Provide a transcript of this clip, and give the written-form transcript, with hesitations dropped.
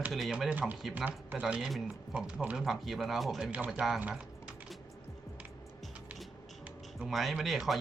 คือเลยยังไม่ได้ทำคลิปนะ แต่ตอนนี้แอดมินผมเริ่มทำคลิปแล้วนะครับผมแอดมินก็มาจ้างนะ ลุงไหมไม่ได้ขอ